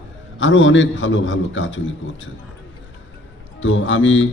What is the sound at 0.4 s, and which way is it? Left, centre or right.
A man's voice, left.